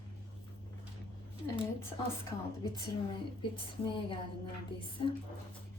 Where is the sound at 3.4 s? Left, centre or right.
Centre.